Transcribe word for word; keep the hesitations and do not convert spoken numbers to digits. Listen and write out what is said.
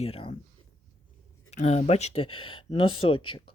Бачите, носочок.